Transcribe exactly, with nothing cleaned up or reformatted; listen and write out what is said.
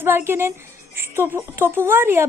Berke'nin şu topu, topu var ya.